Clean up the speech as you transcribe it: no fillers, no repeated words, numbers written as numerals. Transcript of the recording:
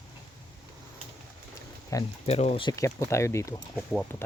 Yan, pero sikyat po tayo dito. Kukuha po tayo.